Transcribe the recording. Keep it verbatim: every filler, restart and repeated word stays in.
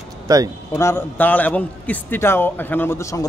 তাই ওনার দাঁড় এবং কিস্তিটাও এখানের মধ্যে সংগ্রহ।